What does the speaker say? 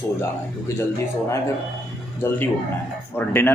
सो जाना है, क्योंकि जल्दी सोना है फिर जल्दी उठना है। और डिनर।